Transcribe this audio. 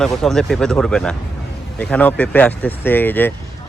করছে আমাদের পেঁপে ধরবে না, এখানেও পেঁপে আসতেছে। এই যে।